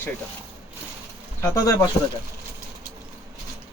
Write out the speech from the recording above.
এটা 7500 টাকা।